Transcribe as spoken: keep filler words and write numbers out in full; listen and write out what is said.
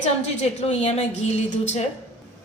ચમચી જેટલું અહીંયા મેં ઘી લીધું છે.